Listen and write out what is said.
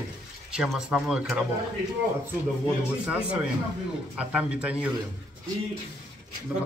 чем основной коробок. Отсюда воду высасываем, а там бетонируем.